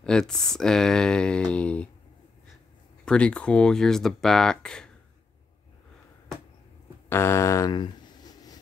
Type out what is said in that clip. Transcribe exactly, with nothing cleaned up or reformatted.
It's a pretty cool. Here's the back, and.